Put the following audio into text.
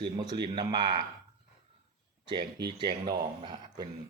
สื่อเมืองสุรินทร์นำมา แจ้งพี่แจ้งน้องนะฮะเป็น